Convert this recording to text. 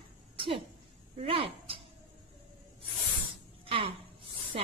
T, rat. S, A,